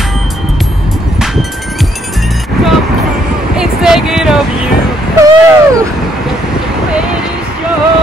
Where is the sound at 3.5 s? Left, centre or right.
Centre.